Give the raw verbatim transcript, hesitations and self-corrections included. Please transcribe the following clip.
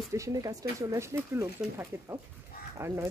স্টেশনের কাছটায় চলে আসলে একটু লোকজন থাকে তাও, আর নয়।